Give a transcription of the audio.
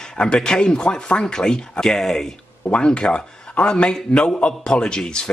And became, quite frankly, a gay wanker. I make no apologies for